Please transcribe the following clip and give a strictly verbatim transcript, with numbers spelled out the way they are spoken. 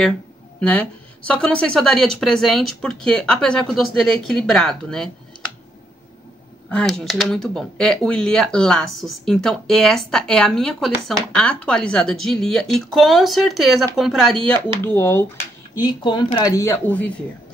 Né? Só que eu não sei se eu daria de presente, porque apesar que o doce dele é equilibrado, né? Ai, gente, ele é muito bom. É o Ilia Laços. Então, esta é a minha coleção atualizada de Ilia. E com certeza compraria o Duol e compraria o Viver.